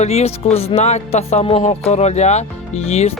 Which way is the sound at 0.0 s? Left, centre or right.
Left.